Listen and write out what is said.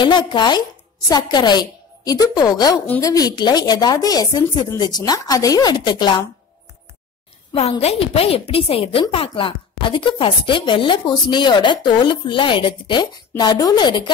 ஏலக்காய், சர்க்கரை. இது போக உங்க வீட்டுல ஏதாவது எசன்ஸ் இருந்துச்சுன்னா அதையும் எடுத்துக்கலாம். வாங்க இப்ப எப்படி செய்யறதுன்னு பார்க்கலாம். அதுக்கு ஃபர்ஸ்ட் வெள்ளை பூசணியோட தோல் ஃபுல்லா எடுத்துட்டு நடுவுல இருக்க